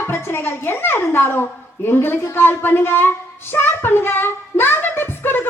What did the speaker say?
பிரச்சனைகள் என்ன இருந்தாலும் எங்களுக்கு கால் பண்ணுங்க, ஷேர் பண்ணுங்க, நாங்க டிப்ஸ் கொடுக்கிறோம்.